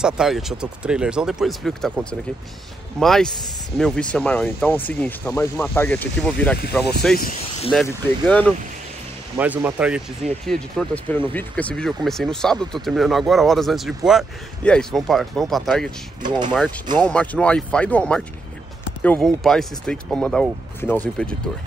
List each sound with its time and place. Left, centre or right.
0.0 s a man's voice: centre
7.2 s speech: left
7.7 s a man's voice: centre
9.4 s a man's voice: centre
17.0 s a man's voice: centre